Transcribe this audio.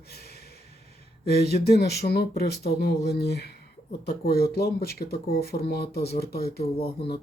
Єдине, що при встановленні от такої от лампочки такого формату, звертайте увагу на